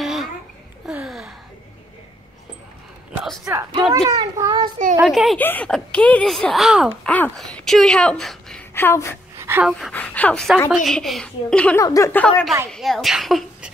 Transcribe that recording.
No, stop. I want to unpause it. Okay, this, ow, ow. Chewy, help, help, help, help, stop. I didn't pinch you. No, no, don't. Or bite you. Don't.